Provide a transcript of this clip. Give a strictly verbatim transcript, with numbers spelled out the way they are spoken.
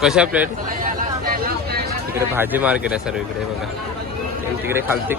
कशा प्लेट? तिकडे भाजी मार्केट आहे सर्व इकडे बघा. आणि तिकडे खालती.